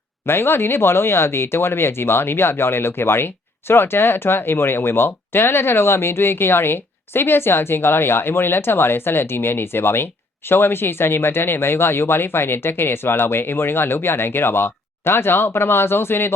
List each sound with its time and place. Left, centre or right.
0.3 s speech: left